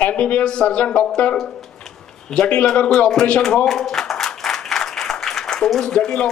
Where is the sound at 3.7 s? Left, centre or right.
Centre.